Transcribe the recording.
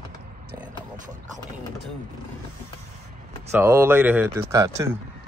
Damn, that motherfucker clean too. So old lady had this car too.